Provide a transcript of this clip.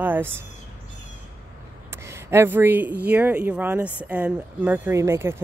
Lives. Every year, Uranus and Mercury make a